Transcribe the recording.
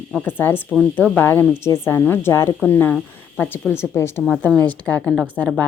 ఒకసారి స్పూన్తో బాగా మిక్స్ చేశాను. జారుకున్న పచ్చిపులుసు పేస్ట్ మొత్తం వేస్ట్ కాకుండా ఒకసారి బాగా.